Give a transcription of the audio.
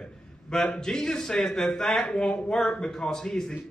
But Jesus says that that won't work because He is the